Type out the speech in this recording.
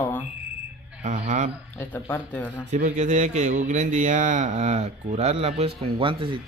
Ajá. Esta parte, ¿verdad? Sí, porque ese día que llegó Glendy ya a curarla, pues, con guantes y